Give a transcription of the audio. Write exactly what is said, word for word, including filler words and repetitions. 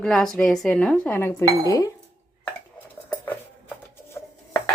గ్లాసుడు వేసాను శనగపిండి.